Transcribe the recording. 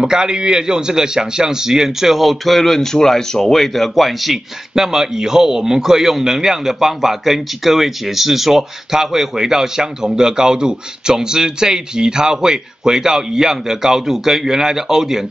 伽利略用这个想象实验，最后推论出来所谓的惯性。那么以后我们会用能量的方法跟各位解释说，它会回到相同的高度。总之这一题它会回到一样的高度，跟原来的 O 点。